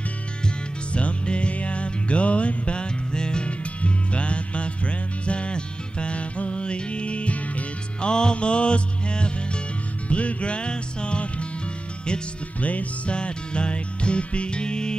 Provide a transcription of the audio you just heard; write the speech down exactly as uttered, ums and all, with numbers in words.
Someday I'm going back there, find my friends and family. It's almost heaven, bluegrass autumn, it's the place I'd like to be.